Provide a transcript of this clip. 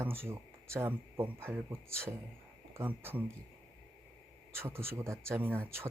탕수육, 짬뽕, 팔보채, 깐풍기 쳐 드시고 낮잠이나 쳐.